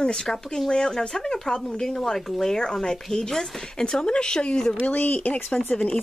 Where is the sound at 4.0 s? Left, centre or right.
Left.